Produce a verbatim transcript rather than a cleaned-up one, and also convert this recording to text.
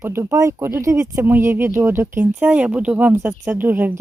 Вподобайку, додивіться моє відео до кінця, я буду вам за це дуже вдячна.